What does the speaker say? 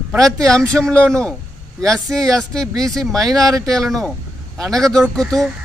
ప్రతి అంశంలోనూ SC, ST, BC మైనారిటీలను అణగదొక్కుతూ.